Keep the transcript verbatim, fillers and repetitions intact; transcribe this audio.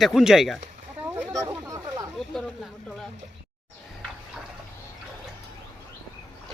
এটা কোন জায়গা?